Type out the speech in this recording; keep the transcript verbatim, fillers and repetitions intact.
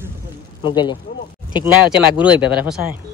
মোক গেলি ঠিক নাই, এতিয়া মাকবোৰো আহিব পাৰে সঁচাই।